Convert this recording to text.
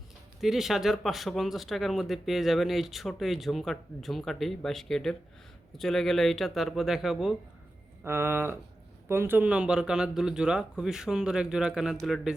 30,550 টাকার মধ্যে পেয়ে যাবেন এই ছোট এই ঝুমকাটি 22 ক্যারেটের। চলে গেলে এইটা। তারপর দেখাবো পঞ্চম নম্বর কানের দুল জোড়া, খুবই সুন্দর এক জোড়া কানের দুলের।